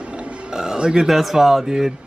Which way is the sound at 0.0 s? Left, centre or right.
Right.